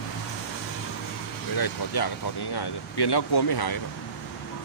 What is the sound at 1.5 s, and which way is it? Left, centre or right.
Speech, left.